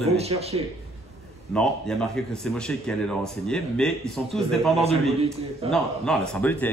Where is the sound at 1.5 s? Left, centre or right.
Centre.